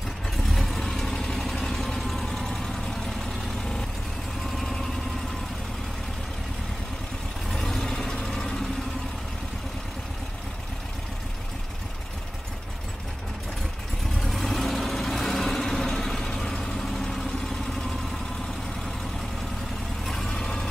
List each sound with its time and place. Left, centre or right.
0.5 s vehicle: centre
7.5 s vehicle: centre
14.2 s vehicle: centre
20.1 s vehicle: centre